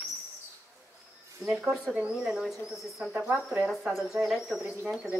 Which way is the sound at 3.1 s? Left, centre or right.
Right.